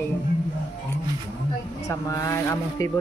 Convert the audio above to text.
Sa man among.